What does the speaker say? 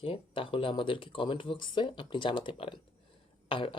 তাহলে আমাদেরকে কমেন্ট বক্সে আপনি জানাতে পারেন। আর।